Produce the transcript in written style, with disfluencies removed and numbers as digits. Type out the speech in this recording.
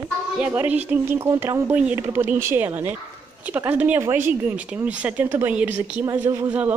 E agora a gente tem que encontrar um banheiro pra poder encher ela, né? Tipo, a casa da minha avó é gigante, tem uns 70 banheiros aqui, mas eu vou usar logo.